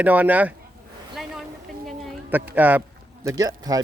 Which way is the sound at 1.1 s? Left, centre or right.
Centre.